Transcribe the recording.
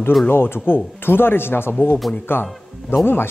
만두를 넣어두고 2달이 지나서 먹어보니까 너무